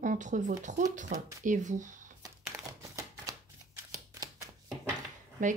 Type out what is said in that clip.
Entre votre autre et vous? Bah,